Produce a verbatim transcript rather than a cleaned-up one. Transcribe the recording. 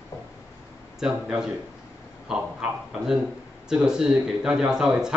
这样了解？好，好，反正这个是给大家稍微参。